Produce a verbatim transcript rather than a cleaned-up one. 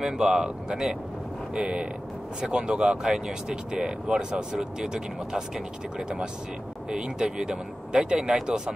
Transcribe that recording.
メンバーがね、えー、セコンドが介入してきて悪さをするっていう時にも助けに来てくれてますし、インタビューでも大体内藤さん。